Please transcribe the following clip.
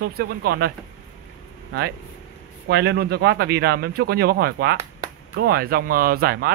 Xốp siếc vẫn còn đây. Đấy. Quay lên luôn cho các bác, tại vì là mấy hôm trước có nhiều bác hỏi quá. Cứ hỏi dòng giải mã.